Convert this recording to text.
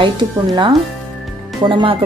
வயிற்று புண்லாம் குணமாக்க.